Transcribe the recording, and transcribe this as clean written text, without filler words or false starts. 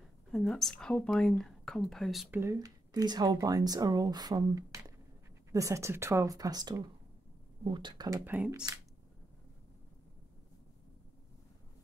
And that's Holbein Compost Blue. These Holbeins are all from the set of 12 pastel watercolour paints.